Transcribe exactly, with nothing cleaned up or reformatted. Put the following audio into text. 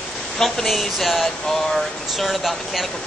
Companies that are concerned about mechanical